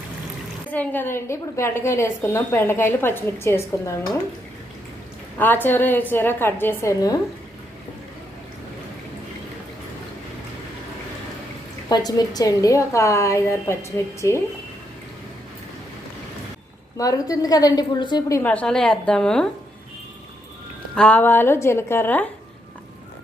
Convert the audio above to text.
వేసాం కదండి. ఇప్పుడు బెండకాయలు వేసుకుందాం. బెండకాయలు పచ్చిమిర్చి వేసుకుందాము. ఆ చివర ఈ చివర కట్ చేశాను. పచ్చిమిర్చి అండి, ఒక 5-6 పచ్చిమిర్చి. మరుగుతుంది కదండి పులుసు. ఇప్పుడు ఈ మసాలా వేద్దాము. ఆవాలు, జీలకర్ర.